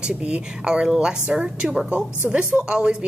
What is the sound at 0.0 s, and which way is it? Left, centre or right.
Speech, centre.